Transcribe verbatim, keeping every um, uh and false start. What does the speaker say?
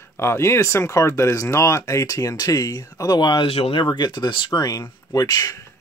Uh, you need a SIM card that is not A T and T, otherwise you'll never get to this screen, which